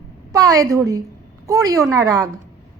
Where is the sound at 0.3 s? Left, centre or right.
Centre.